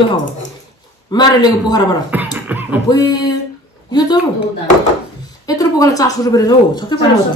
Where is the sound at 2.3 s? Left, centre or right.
Centre.